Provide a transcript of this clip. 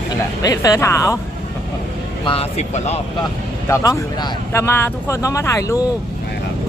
นั่นแหละ ไป search หาเอา มา10กว่ารอบก็จำชื่อไม่ได้ แต่มาทุกคนต้องมาถ่ายรูป ใช่ครับ